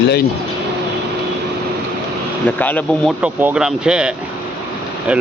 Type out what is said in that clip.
લઈને. એટલે કાલે બહુ મોટો પ્રોગ્રામ છે.